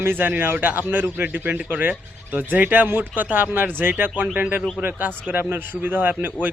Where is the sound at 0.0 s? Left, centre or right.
Right.